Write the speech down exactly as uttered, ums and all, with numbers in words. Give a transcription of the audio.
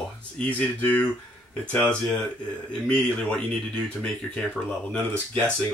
It's easy to do. It tells you immediately what you need to do to make your camper level. None of this guessing.